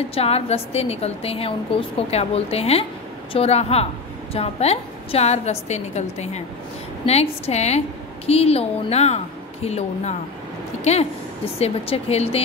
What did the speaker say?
चार रास्ते निकलते हैं उनको, उसको क्या बोलते हैं? चौराहा, जहाँ पर चार रास्ते निकलते हैं। नेक्स्ट है खिलौना, खिलौना, ठीक है, जिससे बच्चे खेलते।